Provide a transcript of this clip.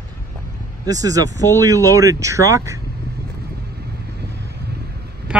This is a fully loaded truck.